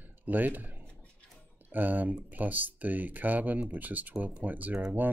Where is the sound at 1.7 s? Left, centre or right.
Right.